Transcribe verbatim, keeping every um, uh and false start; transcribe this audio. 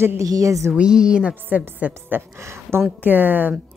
اللي هي زوينة بزاف بزاف بزاف. Donc.